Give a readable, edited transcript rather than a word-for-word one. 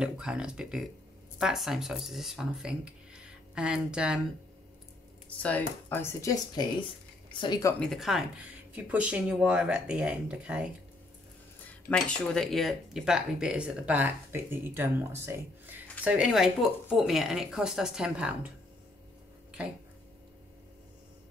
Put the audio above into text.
Little cone, it's a bit big, about the same size as this one, I think. And so I said, yes, please. So he got me the cone. If you push in your wire at the end, okay, make sure that your battery bit is at the back, the bit that you don't want to see. So anyway, he bought me it, and it cost us £10. Okay.